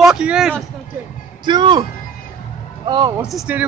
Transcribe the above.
Walking in. No, it's not good. Two. Oh, what's the stadium?